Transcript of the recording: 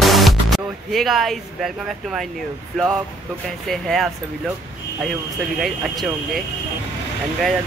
तो hey guys, welcome back to my new vlog. तो कैसे हैं आप सभी लोग? I hope सभी गाइस अच्छे होंगे। And guys.